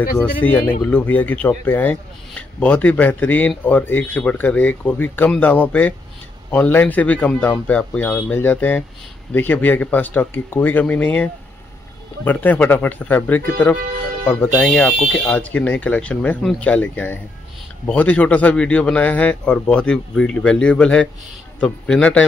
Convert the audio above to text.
Grocery यानी गुल्लू भैया की शॉप पे आएँ। बहुत ही बेहतरीन और एक से बढ़कर एक, वो भी कम दामों पे, ऑनलाइन से भी कम दाम पे आपको यहाँ पे मिल जाते हैं। देखिए भैया के पास स्टॉक की कोई कमी नहीं है। बढ़ते हैं फटाफट से फैब्रिक की तरफ और बताएंगे आपको कि आज के नए कलेक्शन में हम क्या लेके आए हैं। बहुत ही छोटा सा वीडियो बनाया है और बहुत ही वैल्यूएबल है, तो बिना टाइम।